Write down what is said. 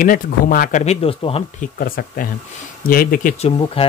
Magnet घुमाकर भी दोस्तों हम ठीक कर सकते हैं। यही देखिए चुंबक है।